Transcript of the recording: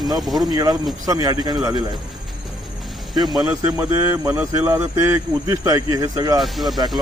न भरून येणारं नुकसान या ठिकाणी झालेलं आहे. ते मनसेमध्ये मनसेला आता ते एक उद्दिष्ट आहे की हे सगळं असलेलं बॅकलॉग.